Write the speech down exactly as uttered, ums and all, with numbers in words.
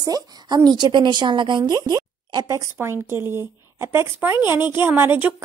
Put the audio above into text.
से हम नीचे पे निशान लगाएंगे एपेक्स पॉइंट के लिए। एपेक्स पॉइंट यानी कि हमारे जो।